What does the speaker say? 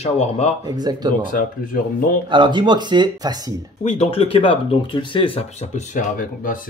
Shawarma. Exactement. Donc ça a plusieurs noms. Alors dis-moi que c'est facile. Oui, donc le kebab, donc tu le sais, ça peut se faire avec. Bah,